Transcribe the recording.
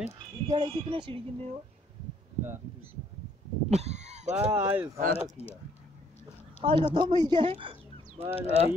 جڑے کتنے سڑی کنے ہو؟ ہاں۔ بس، فارغ ہی ہے۔ آج ختم ہوئی گئے۔ بس۔